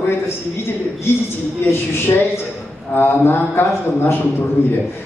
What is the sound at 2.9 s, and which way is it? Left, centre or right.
Speech, left.